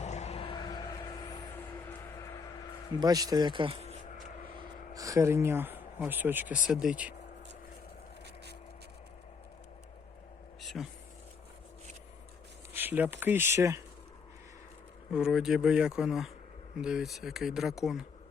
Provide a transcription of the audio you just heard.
Бачите, яка херня ось очки сидить. Все. Шляпки ще. Вроді би як воно. Дивіться, який дракон.